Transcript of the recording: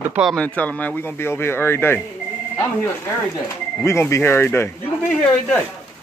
Department and tell them, man, we gonna be over here every day. I'm here every day. We gonna be here every day. You can be here every day.